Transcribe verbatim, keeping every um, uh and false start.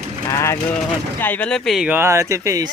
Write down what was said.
আগুন আহি পেলাই পেহী ঘৰ পেহী।